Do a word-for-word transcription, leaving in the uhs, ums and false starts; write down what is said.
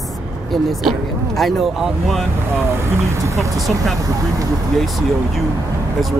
In this area. I know all. One, uh, we need to come to some kind of agreement with the A C L U as